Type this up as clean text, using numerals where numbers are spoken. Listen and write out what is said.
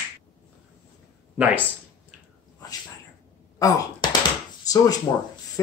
Nice. Much better. Oh, so much more.